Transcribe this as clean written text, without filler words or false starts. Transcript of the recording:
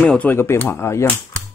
没有做一个变化啊，一样。